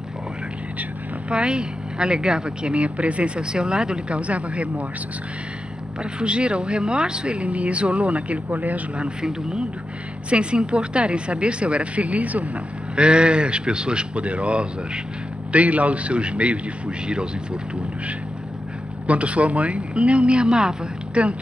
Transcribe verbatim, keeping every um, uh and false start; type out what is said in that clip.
Ora, Lídia. Papai alegava que a minha presença ao seu lado lhe causava remorsos. Para fugir ao remorso, ele me isolou naquele colégio lá no fim do mundo, sem se importar em saber se eu era feliz ou não. É, as pessoas poderosas têm lá os seus meios de fugir aos infortúnios. Quanto à sua mãe... Não me amava tanto.